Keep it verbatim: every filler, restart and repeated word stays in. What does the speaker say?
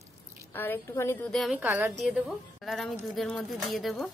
আর একটুখানি দুধে আমি কালার দিয়ে দেবো। কালার আমি দুধের মধ্যে দিয়ে দেবো।